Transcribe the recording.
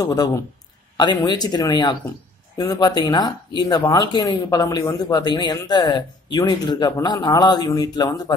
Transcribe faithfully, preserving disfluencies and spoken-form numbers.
உதவும், அதை முயற்சி திருவினையாக்கும். இது வந்து பார்த்தீங்கன்னா இந்த வாழ்க்கை பழமொழி வந்து பார்த்தீங்கன்னா எந்த யூனிட்ல இருக்குது அப்படின்னா நாலாவது யூனிட்ல வந்து.